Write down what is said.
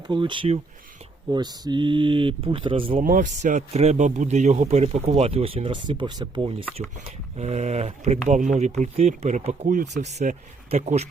Получив. Ось, і пульт розламався, треба буде його перепакувати. Ось він розсипався повністю. Придбав нові пульти, перепакую це все. Також.